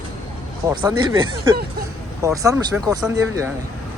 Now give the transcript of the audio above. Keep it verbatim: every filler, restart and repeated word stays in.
Korsan değil mi? Korsanmış, ben korsan diye biliyorum yani.